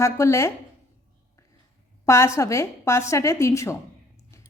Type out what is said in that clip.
ভাগ করলে 5 হবে, 5 ষাটে 300।